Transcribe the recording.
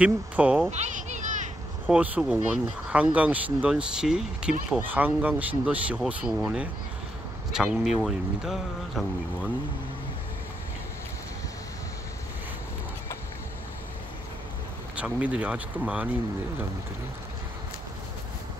김포 호수공원 한강신도시, 김포 한강신도시 호수공원의 장미원입니다. 장미원. 장미들이 아직도 많이 있네요. 장미들이.